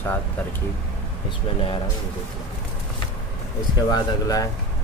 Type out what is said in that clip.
साथ तरकीब, इसमें नया रंग। इसके बाद अगला है।